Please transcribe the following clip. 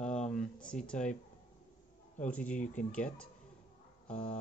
C-type OTG you can get.